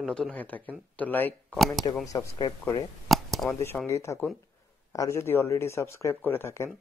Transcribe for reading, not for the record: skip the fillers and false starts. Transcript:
নতুন হয়ে থাকেন তো লাইক, কমেন্ট এবং সাবস্ক্রাইব করে আমাদের সঙ্গেই থাকুন। আর যদি অলরেডি সাবস্ক্রাইব করে থাকেন।